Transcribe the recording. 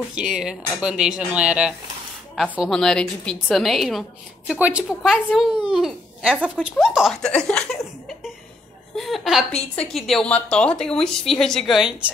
Porque a bandeja não era... A forma não era de pizza mesmo. Ficou tipo quase um... Essa ficou tipo uma torta. A pizza que deu uma torta e uma esfirra gigante.